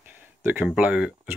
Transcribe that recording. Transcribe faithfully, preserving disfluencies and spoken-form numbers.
that can blow as